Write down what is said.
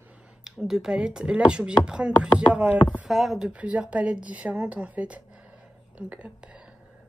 De palettes. Là, je suis obligée de prendre plusieurs fards de plusieurs palettes différentes en fait. Donc hop.